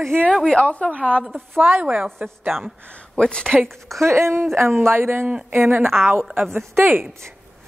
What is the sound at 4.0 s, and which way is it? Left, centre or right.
Speech, right.